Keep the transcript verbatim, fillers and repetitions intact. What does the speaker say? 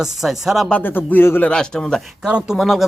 চাই সারা বাদে তো বুড়ে গেলে রাষ্ট্রের মধ্যে, কারণ তোমার।